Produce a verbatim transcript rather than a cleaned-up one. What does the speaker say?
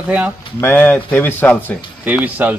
थे आप? मैं तेईस साल से। तेईस साल।